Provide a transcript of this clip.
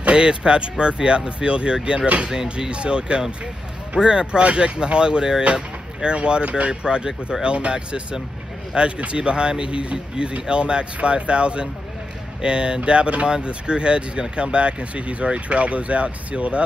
Hey, it's Patrick Murphy out in the field here again representing GE Silicones. We're here in a project in the Hollywood area, air and water barrier project with our Elemax system. As you can see behind me, he's using Elemax 5000 and dabbing them onto the screw heads. He's going to come back and see he's already troweled those out to seal it up.